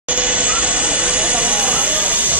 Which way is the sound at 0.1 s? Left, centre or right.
Right.